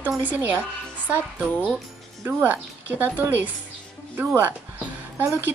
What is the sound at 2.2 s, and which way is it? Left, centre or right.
A woman's voice, right.